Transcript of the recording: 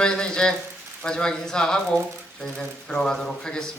저희는 이제 마지막 인사하고 저희는 들어가도록 하겠습니다.